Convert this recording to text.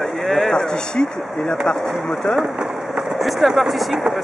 La partie cycle et la partie moteur? Juste la partie cycle.